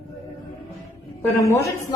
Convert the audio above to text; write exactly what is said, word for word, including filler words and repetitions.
Переможець.